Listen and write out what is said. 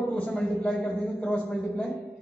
2 से मल्टीप्लाई कर देंगे, क्रॉस मल्टीप्लाई।